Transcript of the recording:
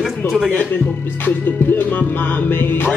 Listen to it again. Hope it's crystal clear, my mind made.